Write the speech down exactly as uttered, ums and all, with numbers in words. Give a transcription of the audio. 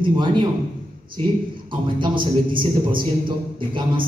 Último año, ¿sí?, aumentamos el veintisiete por ciento de camas.